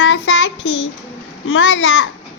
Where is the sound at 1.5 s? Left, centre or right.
Left.